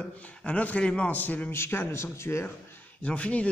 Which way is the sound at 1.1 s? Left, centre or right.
Left.